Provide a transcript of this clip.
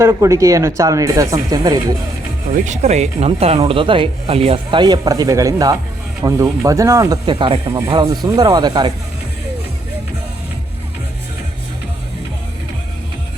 ಕುಡಿಕೆಯನ್ನು ಚಾಲನೆ ನೀಡಿದ ಸಂಸ್ಥೆ ಎಂದರೆ ಇದು. ವೀಕ್ಷಕರೇ, ನಂತರ ನೋಡೋದಾದರೆ ಅಲ್ಲಿಯ ಸ್ಥಳೀಯ ಪ್ರತಿಭೆಗಳಿಂದ ಒಂದು ಭಜನಾ ನೃತ್ಯ ಕಾರ್ಯಕ್ರಮ, ಬಹಳ ಒಂದು ಸುಂದರವಾದ ಕಾರ್ಯಕ್ರಮ.